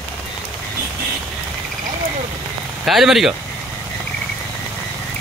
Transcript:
കാര്യം മരിക്കോ.